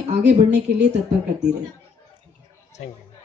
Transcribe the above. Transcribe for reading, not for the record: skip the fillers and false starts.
आगे बढ़ने के लिए तत्पर करती रहे। Thank you.